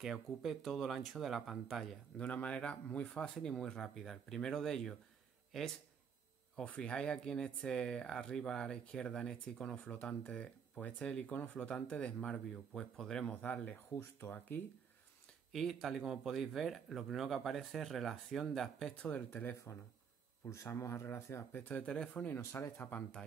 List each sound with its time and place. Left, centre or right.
0.0 s speech: centre
2.1 s speech: centre
6.5 s speech: centre
15.5 s speech: centre
19.0 s speech: left
20.4 s speech: left; by 22.4 s centre
22.4 s speech: left